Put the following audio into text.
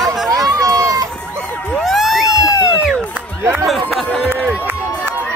Yeah.